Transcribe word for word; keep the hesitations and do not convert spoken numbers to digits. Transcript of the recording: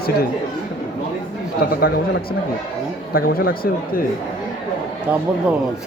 সিটে টাকা টাকা পয়সা লাগছে নাকি? টাকা পয়সা লাগছে উঠতে? তারপর।